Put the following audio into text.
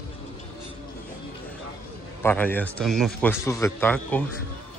Para allá están unos puestos de tacos.